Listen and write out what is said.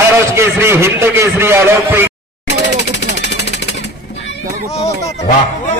Maharashtra Kesari, Hind Kesari, Olympic. वा.